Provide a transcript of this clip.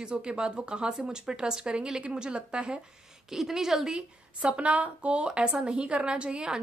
चीज़ों के बाद वो कहाँ से मुझ पर ट्रस्ट करेंगे। लेकिन मुझे लगता है कि इतनी जल्दी सपना को ऐसा नहीं करना चाहिए।